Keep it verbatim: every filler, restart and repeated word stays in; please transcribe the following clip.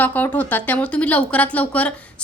Stock out होतात, त्यामुळे तुम्ही लवकरात लवकर.